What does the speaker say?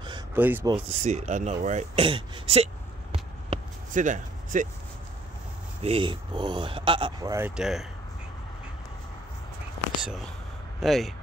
But he's supposed to sit. I know, right? Sit. Sit down. Sit. Big boy. Right there. So, hey.